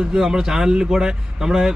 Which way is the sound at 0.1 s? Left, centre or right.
Centre.